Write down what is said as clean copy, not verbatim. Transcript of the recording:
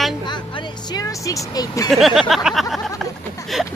Ano, 068.